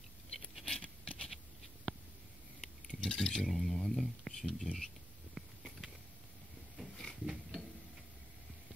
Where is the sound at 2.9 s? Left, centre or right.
Left.